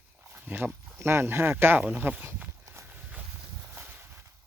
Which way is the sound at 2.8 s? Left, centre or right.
Right.